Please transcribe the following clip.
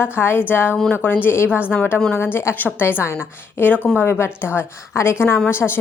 খায় যা মনে করেন যে এই ভাজনা বাটা মনে করেন যে এক সপ্তাহে যায় না, এরকমভাবে বাটতে হয়। আর এখানে আমার শাশুড়ি।